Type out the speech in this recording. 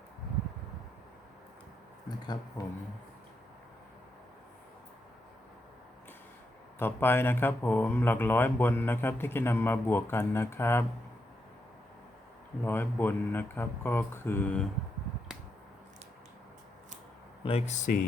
นะครับผม ต่อไปนะครับผมหลักร้อยบนนะครับที่จะนำมาบวกกันนะครับ ร้อยบนนะครับก็คือ เลข